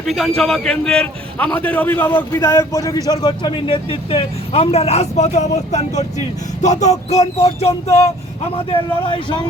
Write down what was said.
বিধানসভা কেন্দ্রের আমাদের অভিভাবক বিধায়ক ব্রজকিশোর গোস্বামীর নেতৃত্বে আমরা রাজপথে অবস্থান করছি। ততক্ষণ পর্যন্ত আমাদের লড়াই।